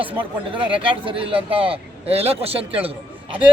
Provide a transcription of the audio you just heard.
ಮಾಡ್ಕೊಂಡಿದ್ರೆ ರೆಕಾರ್ಡ್ ಸರಿ ಇಲ್ಲ ಅಂತ ಎಲ್ಲ ಕ್ವಶನ್ ಕೇಳಿದ್ರು. ಅದೇ.